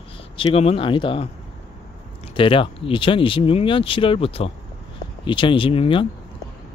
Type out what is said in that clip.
지금은 아니다. 대략 2026년 7월부터 2026년.